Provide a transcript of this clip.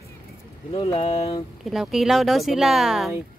Hello lang. Kilaw-kilaw daw sila.